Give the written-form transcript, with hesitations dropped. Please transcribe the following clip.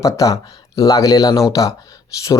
पत्ता लागलेला नव्हता.